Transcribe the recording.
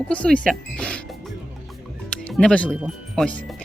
Фокусуйся. Неважливо. Ось.